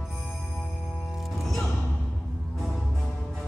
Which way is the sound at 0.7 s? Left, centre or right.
Left.